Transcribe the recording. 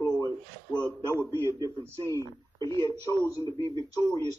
Floyd, well, that would be a different scene. But he had chosen to be victorious.